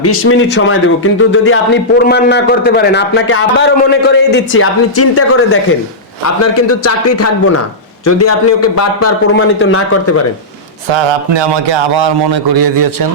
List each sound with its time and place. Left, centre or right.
0.0 s a man's voice: left
10.8 s speech: right